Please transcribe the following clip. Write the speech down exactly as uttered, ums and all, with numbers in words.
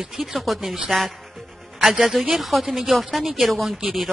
تیتر خود نوشته است: الجزایر خاتمه یافتن گروگانگیری.